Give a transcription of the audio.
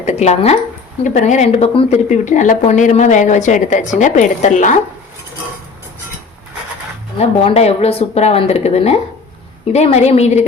எடுத்துக்கலாங்க. இங்கே பாருங்கள், ரெண்டு பக்கமும் திருப்பி விட்டு நல்லா பொன்னிறமாக வேக வச்சு எடுத்தாச்சுங்க. இப்போ எடுத்துடலாம். போண்டா எவ்வளோ சூப்பராக வந்திருக்குதுன்னு. இதே மாதிரியே மீதி.